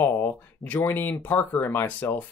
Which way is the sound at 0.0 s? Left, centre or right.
Left.